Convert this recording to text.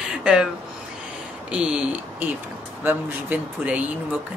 E pronto, vamos vendo por aí no meu canal.